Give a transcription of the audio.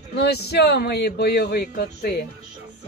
Ну що, мої бойові коти?